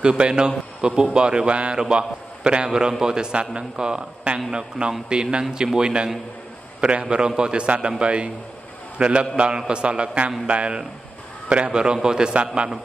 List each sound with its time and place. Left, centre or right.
0.0 s a man's voice: right
7.6 s a man's voice: right